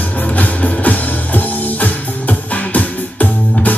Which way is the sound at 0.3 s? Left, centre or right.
Left.